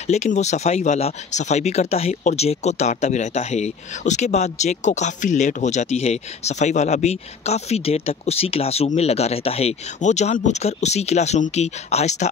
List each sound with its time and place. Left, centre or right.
0.0 s speech: left